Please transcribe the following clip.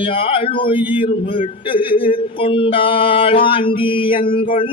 உயிர் மீட்டு கொண்டாள். பாண்டியன்.